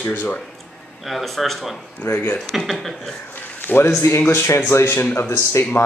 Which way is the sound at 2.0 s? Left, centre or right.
Left.